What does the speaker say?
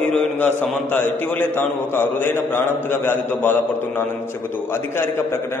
Heroine గా సమంత ఇటీవలే తాను ఒక అరుదైన ప్రాణాంతక వ్యాధితో బాధపడుతున్నానని చెబుతూ అధికారిక ప్రకటన.